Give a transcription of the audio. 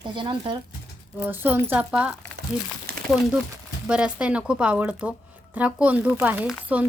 त्याच्यानंतर सोनचाफा ही कोनधूप बऱ्याच ताईंना खूप आवडतो, तर हा कोनधूप आहे.